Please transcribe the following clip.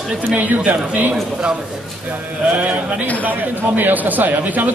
Lite mer ljuddämpning. Men det innebär inte vad mer jag ska säga. Vi kan väl